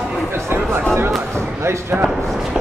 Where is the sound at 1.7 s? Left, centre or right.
Right.